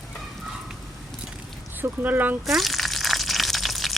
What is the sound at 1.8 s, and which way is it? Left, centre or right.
Speech, right.